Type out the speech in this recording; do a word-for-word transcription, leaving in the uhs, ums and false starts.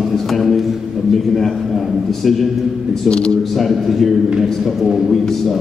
His family of making that um, decision. And so we're excited to hear in the next couple of weeks. Uh,